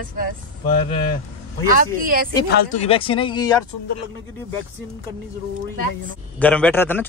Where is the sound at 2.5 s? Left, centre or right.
Centre.